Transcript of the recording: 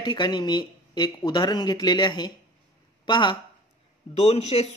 ठिकाणी मी एक उदाहरण घेतलेले आहे. पहा, 200.